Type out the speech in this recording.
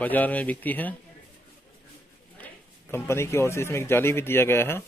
बाजार में बिकती है। कंपनी की ओर से इसमें एक जाली भी दिया गया है।